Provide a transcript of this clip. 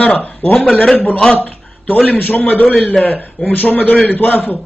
وهم اللي ركبوا القطر، تقول لي مش هم دول ومش هم دول اللي اتوقفوا.